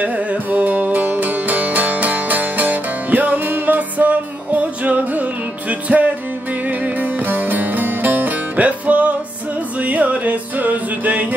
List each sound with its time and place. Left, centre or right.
0.0 s music: right